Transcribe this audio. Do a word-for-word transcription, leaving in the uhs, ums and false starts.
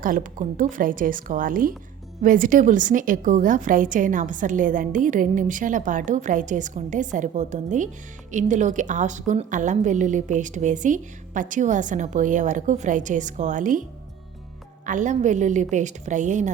కలుపుకుంటూ ఫ్రై చేసుకోవాలి. వెజిటేబుల్స్ని ఎక్కువగా ఫ్రై చేయని అవసరం లేదండి. రెండు నిమిషాల పాటు ఫ్రై చేసుకుంటే సరిపోతుంది. ఇందులోకి హాఫ్ స్పూన్ అల్లం వెల్లుల్లి పేస్ట్ వేసి పచ్చి వాసన పోయే వరకు ఫ్రై చేసుకోవాలి. అల్లం వెల్లుల్లి పేస్ట్ ఫ్రై అయిన